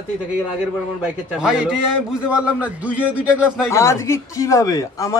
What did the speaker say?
থাকে। এর আগের বার আমার বাইকের চাবি গেল। ভাই এটাই আমি বুঝতে পারলাম না, দুজনে দুইটা গ্লাস নাই কেন? আজকে কিভাবে আমার।